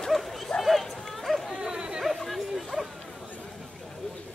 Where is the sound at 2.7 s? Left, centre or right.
Centre.